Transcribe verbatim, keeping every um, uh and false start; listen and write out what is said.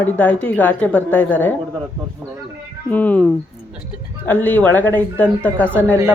ಮಾಡಿದ್ದಾಯ್ತು, ಈಗ ಆಚೆ ಬರ್ತಾ ಇದ್ದಾರೆ. ಹ್ಞೂ, ಅಲ್ಲಿ ಒಳಗಡೆ ಇದ್ದಂಥ ಕಸನೆಲ್ಲ.